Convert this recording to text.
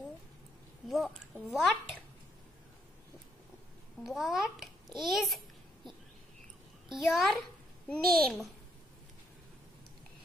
What is your name?